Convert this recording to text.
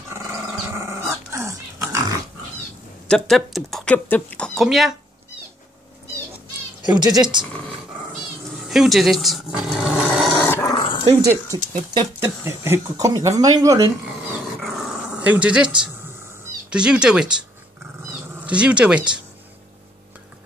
Come here. Who did it? Who did it? Who did it? Come here, never mind running. Who did it? Did you do it? Did you do it?